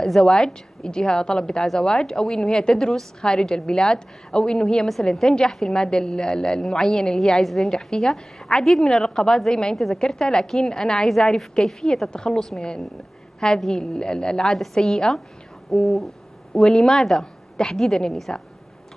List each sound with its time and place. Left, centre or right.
0.0 s a woman's voice: centre
13.6 s a woman's voice: centre
13.9 s a woman's voice: centre